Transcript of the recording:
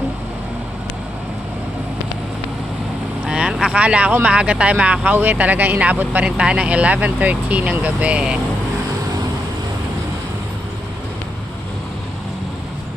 Ayan, akala ko maaga tayo makakauwi. Talagang inabot pa rin tayo ng 11:30 ng gabi.